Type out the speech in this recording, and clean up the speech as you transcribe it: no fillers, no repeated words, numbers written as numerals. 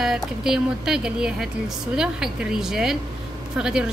كيف قال لي مودا، قال لي هاد السوده حق الرجال، فغادي.